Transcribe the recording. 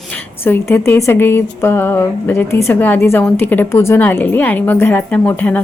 So इथे ते सगळी म्हणजे ती सगळं आधी जाऊन तिकडे पूजून आलेली आणि मग घरातल्या मोठ्यांना.